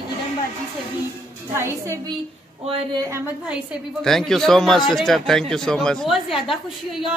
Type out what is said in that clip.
इरम बाजी से भी, भाई से भी और अहमद भाई से भी। Thank you so much sister, thank you so much. बहुत ज्यादा खुशी हुई।